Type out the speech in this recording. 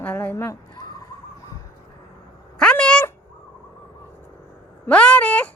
อะไรมั่ง Coming มาดิ.